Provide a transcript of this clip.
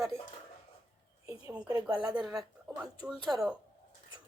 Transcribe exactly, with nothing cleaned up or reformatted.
এই যে এমন করে গলা ধরে রাখবে। ও মা, চুল ছাড়ো।